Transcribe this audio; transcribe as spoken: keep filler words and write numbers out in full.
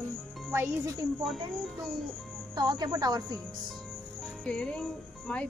Why is it important to talk about our feelings? Sharing my.